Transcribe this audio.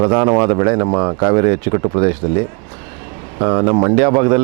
ಪ್ರಧಾನವಾದ ಬೆಳೆ ನಮ್ಮ ಕಾವೇರಿ ಅಚ್ಚುಕಟ್ಟು ಪ್ರದೇಶದಲ್ಲಿ. ನಮ್ಮ ಮಂಡ್ಯ ಭಾಗದಲ್ಲಿ.